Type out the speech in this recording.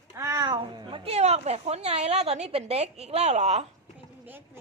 อ้าว เมื่อกี้บอกเป๋นคนใหญ่แล้ว ต๋อนนี้เป๋นเด็กอีกแล้วเหรอ เป๋นเด็ก เป๋